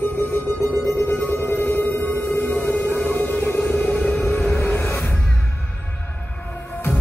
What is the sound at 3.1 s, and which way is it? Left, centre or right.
Music, left.